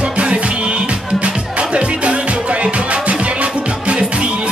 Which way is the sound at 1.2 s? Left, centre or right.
Right.